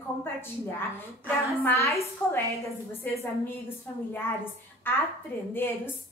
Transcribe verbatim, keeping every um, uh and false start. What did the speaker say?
Compartilhar Uhum. para Ah, mais colegas de vocês, amigos, familiares, aprender os